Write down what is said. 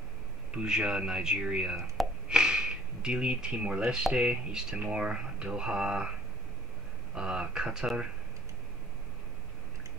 Abuja, Nigeria. Dili, Timor-Leste, East Timor, Doha, Qatar.